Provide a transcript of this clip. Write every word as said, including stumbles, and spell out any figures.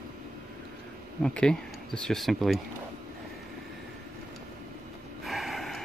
Okay, this just simply.